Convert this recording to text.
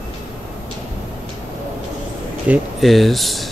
It is